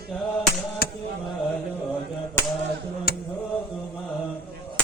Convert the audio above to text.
Ca aggimāyo ca pājuṇho kumāro